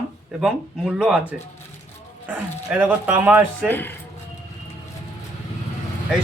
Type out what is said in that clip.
এবং মূল্য আছে। এই দেখো তামা এসছে। এই।